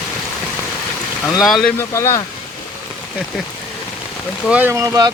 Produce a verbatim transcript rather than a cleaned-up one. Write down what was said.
Ang lalim na pala. Tuwa yung mga bata.